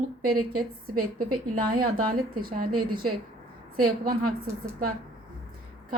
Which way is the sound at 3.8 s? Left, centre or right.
Right.